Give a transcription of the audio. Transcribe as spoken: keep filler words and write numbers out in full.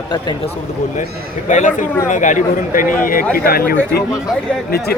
आता त्यांच्यासोबत बोललोय. हे पहिला असेल पूर्ण गाडी भरून त्यांनी एक किट आणली होती निश्चित.